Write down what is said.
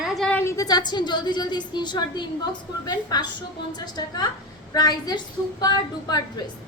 যারা যারা নিতে চাচ্ছেন জলদি জলদি স্ক্রিনশট দিয়ে ইনবক্স করবেন। 550 টাকা প্রাইজের super duper dress.